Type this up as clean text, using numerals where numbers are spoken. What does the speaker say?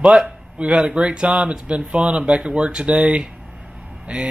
But we've had a great time. It's been fun. I'm back at work today. And